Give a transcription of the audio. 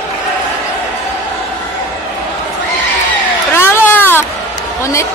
Bravo! O net.